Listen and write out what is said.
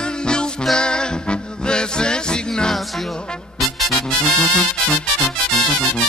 De ustedes es Ignacio.